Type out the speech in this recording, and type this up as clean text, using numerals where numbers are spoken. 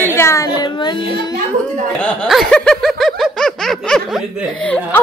जाने मन।